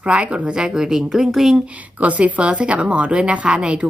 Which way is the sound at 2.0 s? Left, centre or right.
Right.